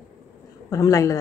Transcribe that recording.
और हम लाइन लगा।